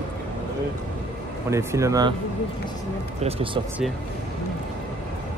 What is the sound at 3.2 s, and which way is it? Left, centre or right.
Speech, centre.